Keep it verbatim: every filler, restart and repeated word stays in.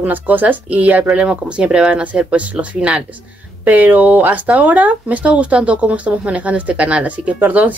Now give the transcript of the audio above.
Algunas cosas y el problema, como siempre, van a ser pues los finales. Pero hasta ahora me está gustando cómo estamos manejando este canal, así que perdón.